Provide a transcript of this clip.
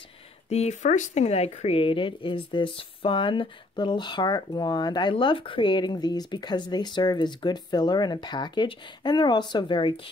The first thing that I created is this fun little heart wand. I love creating these because they serve as good filler in a package, and they're also very